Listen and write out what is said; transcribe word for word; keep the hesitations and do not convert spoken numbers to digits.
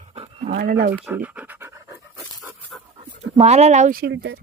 मला लावशील, मला लावशील तर.